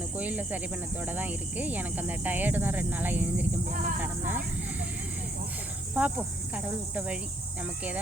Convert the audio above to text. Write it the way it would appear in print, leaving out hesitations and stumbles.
கோயிலில் சரி பண்ணத்தோடு தான் இருக்குது. எனக்கு அந்த டயர்டு தான் 2 நாளாக எழுந்திரிக்க முடியாமல் கிடந்தேன். பார்ப்போம், கடவுள் விட்ட வழி. நமக்கு.